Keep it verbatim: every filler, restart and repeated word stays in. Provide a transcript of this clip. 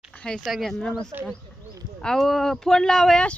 हाय सगळ्यांना नमस्कार. अहो, फोन लावाय.